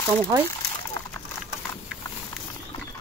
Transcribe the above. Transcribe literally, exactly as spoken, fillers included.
কম হয়।